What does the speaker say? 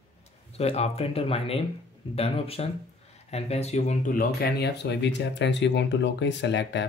So after enter my name, done option. And friends, you want to lock any app, so which app friends you want to lock is select app.